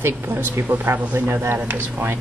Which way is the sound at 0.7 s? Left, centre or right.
Right.